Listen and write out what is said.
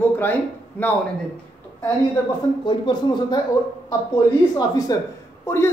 वो क्राइम ना होने दे। तो any other person, कोई भी पर्सन हो सकता है, और a police officer, और ये।